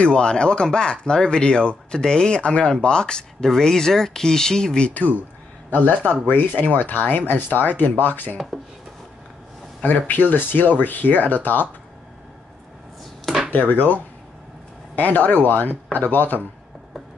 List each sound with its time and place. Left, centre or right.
0.0 s speech: centre
5.7 s speech: left
9.8 s speech: left
13.5 s speech: left